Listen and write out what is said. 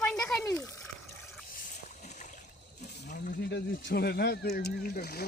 পানি দেখাই নিবি। আমার মেশিনটা যদি চলে না তো এই মেশিনটা।